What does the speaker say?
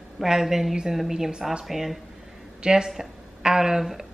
rather than using the medium saucepan, just out of